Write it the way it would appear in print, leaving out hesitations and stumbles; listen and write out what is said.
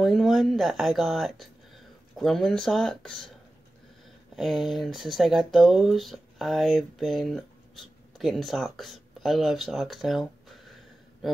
One that I got Gremlin socks, and since I got those, I've been getting socks. I love socks now.